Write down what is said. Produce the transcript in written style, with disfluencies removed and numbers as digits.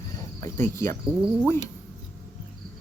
ไปเต้ยเขียดโอ้ย